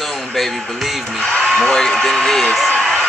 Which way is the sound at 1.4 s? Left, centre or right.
Centre.